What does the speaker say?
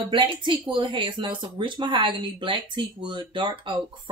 Black Teakwood has notes of rich mahogany, black teakwood, dark oak,